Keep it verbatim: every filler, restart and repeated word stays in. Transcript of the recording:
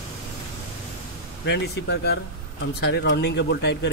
Friend इसी प्रकार हम सारे राउंडिंग के बोल्ट टाइट करेंगे।